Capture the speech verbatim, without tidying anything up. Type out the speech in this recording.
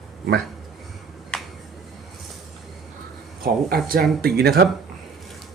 มา ของอาจารย์ตีนะครับ